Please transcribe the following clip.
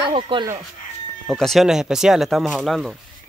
Ocasiones especiales estamos hablando.